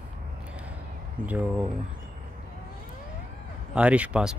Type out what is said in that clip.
जो Irish passport.